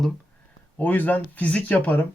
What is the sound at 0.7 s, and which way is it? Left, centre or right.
Speech, left.